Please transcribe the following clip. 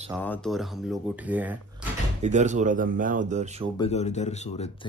7 और हम लोग उठ गए हैं। इधर सो रहा था मैं, उधर शोभित और इधर सो रहे थे।